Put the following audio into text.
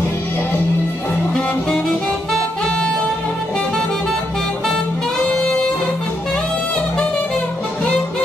(no speech)